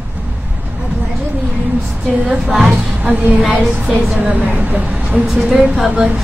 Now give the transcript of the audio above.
I pledge allegiance to the flag of the United States of America and to the republic.